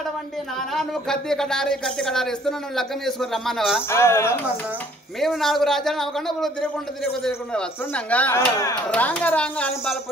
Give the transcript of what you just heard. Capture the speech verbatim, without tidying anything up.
అటువంటి నానా నువ్వు కత్తి కటారి కత్తి కటారి ఇస్తున్నా, నువ్వు లగ్గం చేసుకుని రమ్మన్నావా? మేము నాలుగు రాజ్యాలు నవ్వకుండా తిరగకుండా తిరగకుండా తిరగకుండా వస్తుండగా రాంగ రాంగ అలంపాల.